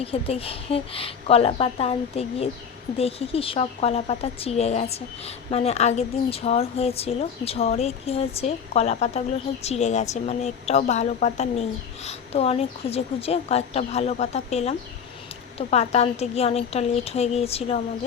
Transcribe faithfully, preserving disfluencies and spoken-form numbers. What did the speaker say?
খেতে গিয়ে কলা পাতা আনতে গিয়ে দেখি কি সব কলা পাতা চিড়ে গেছে। মানে আগের দিন ঝড় হয়েছিল, ঝড়ে কী হয়েছে কলা পাতাগুলো সব চিড়ে গেছে, মানে একটাও ভালো পাতা নেই। তো অনেক খুঁজে খুঁজে কয়েকটা ভালো পাতা পেলাম। তো পাতা আনতে গিয়ে অনেকটা লেট হয়ে গিয়েছিলো আমাদের।